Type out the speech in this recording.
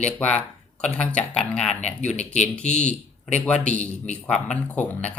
รียกว่าค่อนข้างจากการงานเนี่ยอยู่ในเกณฑ์ที่เรียกว่าดีมีความมั่นคงนะ